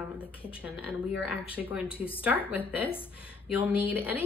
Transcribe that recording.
The kitchen, and we are actually going to start with this. You'll need any